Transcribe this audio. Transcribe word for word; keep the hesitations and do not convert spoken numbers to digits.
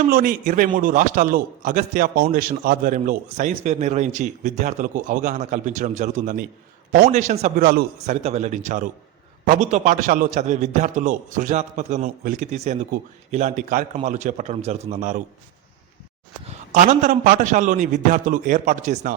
దేశంలోని ఇరవై మూడు రాష్ట్రాల్లో అగస్త్య ఫౌండేషన్ ఆధ్వర్యంలో సైన్స్ ఫేర్ నిర్వహించి విద్యార్థులకు అవగాహన కల్పించడం జరుగుతుందని ఫౌండేషన్ సభ్యురాలు సరిత వెల్లడించారు. ప్రభుత్వ పాఠశాలలో చదివే విద్యార్థుల్లో సృజనాత్మకతను వెలికితీసేందుకు ఇలాంటి కార్యక్రమాలు చేపట్టడం జరుగుతుందన్నారు. అనంతరం పాఠశాలలోని విద్యార్థులు ఏర్పాటు చేసిన.